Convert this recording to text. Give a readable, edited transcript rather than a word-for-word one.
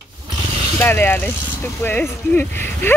Dale, Ale, tú puedes.